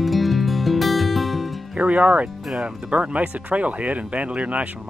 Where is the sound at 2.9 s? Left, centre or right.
Right.